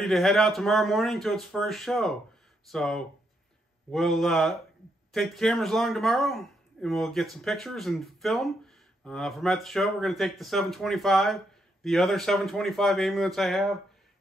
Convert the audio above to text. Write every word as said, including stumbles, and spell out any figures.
To head out tomorrow morning to its first show. So we'll uh, take the cameras along tomorrow and we'll get some pictures and film. Uh, from at the show, we're gonna take the seven twenty-five, the other seven twenty-five ambulance I have,